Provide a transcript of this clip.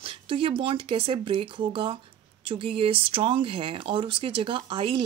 तो ये बॉन्ड कैसे ब्रेक होगा? चूँकि ये स्ट्रॉन्ग है और उसकी जगह आई।